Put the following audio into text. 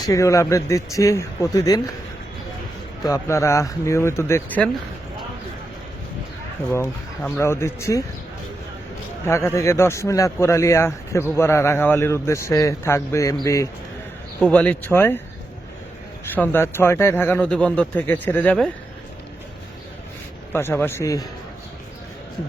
Schedule update দিচ্ছি প্রতিদিন, তো আপনারা নিয়মিত দেখছেন এবং আমরাও দিচ্ছি। ঢাকা থেকে দশমিনা, কোরালিয়া, খেপুপাড়া, রাঙাবালির উদ্দেশ্যে থাকবে এমবি পূবালী 6। সন্ধ্যা 6টায় ঢাকা নদী বন্দর থেকে ছেড়ে যাবে। পাশাপাশি।